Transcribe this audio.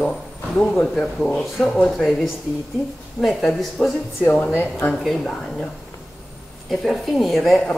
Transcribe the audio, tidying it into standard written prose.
Lungo il percorso, oltre ai vestiti, mette a disposizione anche il bagno. E per finire,